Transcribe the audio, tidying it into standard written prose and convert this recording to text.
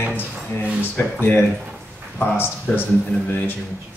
And respect their past, present and emerging.